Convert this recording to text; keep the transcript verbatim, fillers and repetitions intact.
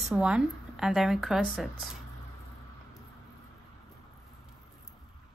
One, and then we cross it.